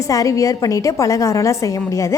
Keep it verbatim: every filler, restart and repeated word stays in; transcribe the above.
Sari wear பண்ணிவிட்டு பலகாரம்லாம் செய்ய முடியாது.